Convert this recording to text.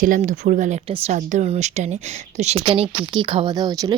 ছিলাম দুপুরবেলা একটা শ্রাদ্ধের অনুষ্ঠানে, তো সেখানে কী কী খাওয়া দাওয়া হয়েছিলো।